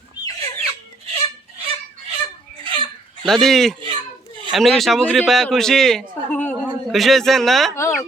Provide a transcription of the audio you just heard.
দাদি, আপনি কি সামগ্রী পায়া খুশি? খুশি হয়েছেন না?